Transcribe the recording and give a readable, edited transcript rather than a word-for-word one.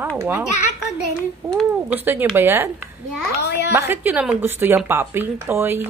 Wow. Kaya ako din. Ooh, gusto niyo ba yan? Yeah. Oh, yeah. Bakit yun naman gusto yung popping toy?